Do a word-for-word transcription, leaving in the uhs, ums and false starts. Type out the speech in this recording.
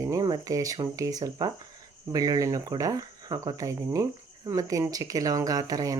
ಮತ್ತು ಶುಂಠಿ, ಸ್ವಲ್ಪ ಬೆಳ್ಳುಳ್ಳಿನೂ ಕೂಡ ಹಾಕೋತಾ ಇದ್ದೀನಿ. ಮತ್ತು ಇನ್ನು ಚಕ್ಕೆ, ಲವಂಗ ಆ ಥರ.